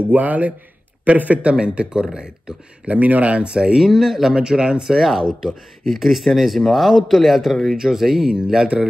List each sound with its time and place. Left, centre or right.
0.1 s speech: right
1.4 s speech: right
2.9 s speech: right
3.4 s speech: right
4.9 s speech: centre
7.7 s speech: centre